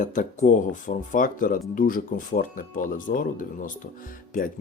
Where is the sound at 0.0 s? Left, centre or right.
Left.